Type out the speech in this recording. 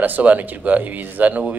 Barasobanukirwa ibiza n'ububi.